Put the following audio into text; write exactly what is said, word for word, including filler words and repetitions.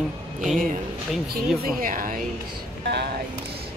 Bem, É, bem quinze vivo. Reais. Reais.